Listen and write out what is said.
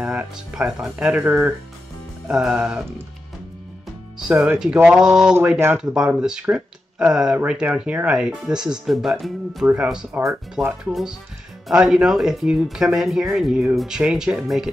Python editor. So if you go all the way down to the bottom of the script, right down here, this is the button, Brewhouse Art Plot Tools. You know, if you come in here and you change it and make it